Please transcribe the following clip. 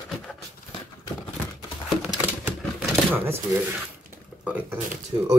Oh, that's weird. Oh, I got two. Oh,